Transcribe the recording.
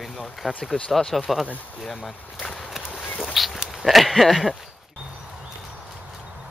Like, That's a good start so far then. yeah, man.